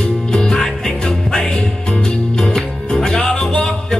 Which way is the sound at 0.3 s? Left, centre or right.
Centre.